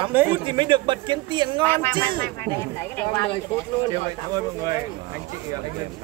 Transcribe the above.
Phút thì mới được bật kiếm tiền ngon chứ. Khoan, để em đẩy cái này qua 10 phút luôn. Chiều vậy thôi mọi người, anh chị anh.